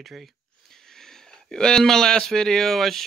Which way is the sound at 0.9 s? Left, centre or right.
Centre.